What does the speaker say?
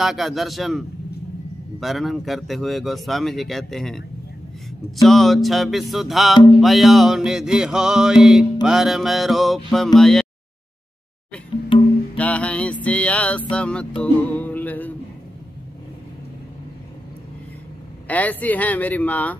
का दर्शन वर्णन करते हुए गोस्वामी जी कहते हैं, जो छवि सुधा पयो निधि होई परम रूपमय कहीं सिया समतूल। ऐसी है मेरी माँ।